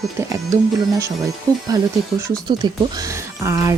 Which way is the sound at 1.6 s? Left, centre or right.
Centre.